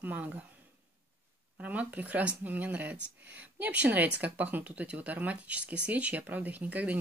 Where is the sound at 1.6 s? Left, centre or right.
Right.